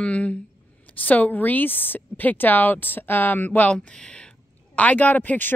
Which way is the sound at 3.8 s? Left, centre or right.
Left.